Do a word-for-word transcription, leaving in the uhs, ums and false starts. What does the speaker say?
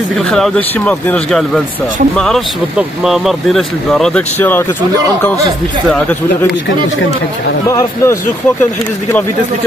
ديك الخلعة وداك الشيء ما رديناش كاع البال الساعة، ما عرفتش بالضبط، ما ما رديناش البال، راه داك الشيء راه كتولي unconscious ديك الساعة، كتولي غير. واش كان واش كان؟ ما عرفناش، je crois كان حيت ديك la vitesse اللي.